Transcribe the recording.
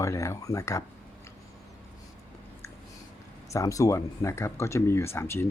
อยแล้วนะครับ3ส่วนนะครับก็จะมีอยู่ 3 ชิ้น